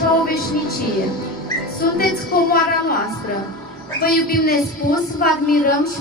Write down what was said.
O veșnicie. Sunteți comoara noastră. Vă iubim nespus, vă admirăm și